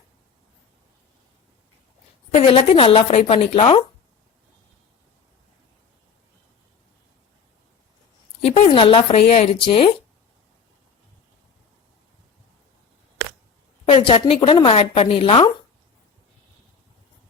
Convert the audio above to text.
இப்போ இது எல்லாத்தையும் நல்லா ஃப்ரை பண்ணிக்கலாம். இப்போ இது நல்லா ஃப்ரை ஆயிடுச்சு. இப்போ இது சட்னி கூட நம்ம ஆட் பண்ணிடலாம்.